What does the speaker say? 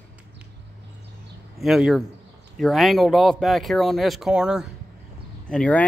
You know, you're angled off back here on this corner, and you're